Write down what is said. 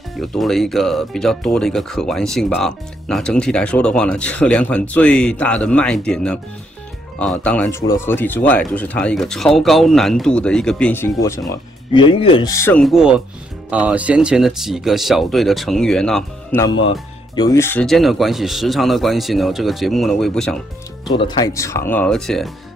有多了一个比较多的一个可玩性吧啊。那整体来说的话呢，这两款最大的卖点呢，当然除了合体之外，就是它一个超高难度的一个变形过程啊，远远胜过先前的几个小队的成员啊。那么由于时间的关系、时长的关系呢，这个节目呢我也不想做得太长啊，而且。